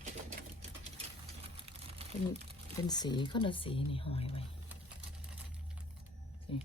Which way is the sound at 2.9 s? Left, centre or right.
Centre.